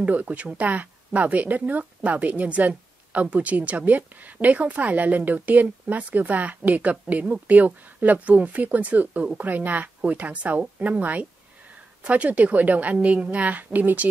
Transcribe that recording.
Đội của chúng ta, bảo vệ đất nước, bảo vệ nhân dân. Ông Putin cho biết, đây không phải là lần đầu tiên Moscow đề cập đến mục tiêu lập vùng phi quân sự ở Ukraine hồi tháng 6 năm ngoái. Phó Chủ tịch Hội đồng An ninh Nga Dmitry.